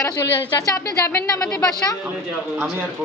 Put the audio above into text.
তারা চলে যাচ্ছে। চাচা, আপনি যাবেন না আমাদের বাসা? আমি আর।